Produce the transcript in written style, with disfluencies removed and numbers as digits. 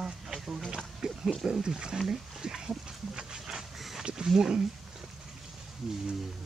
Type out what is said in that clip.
ពាក្យមកទៅខាងនេះហប់ចិត្តមួង។